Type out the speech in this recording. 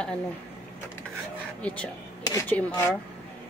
Ano, HMR.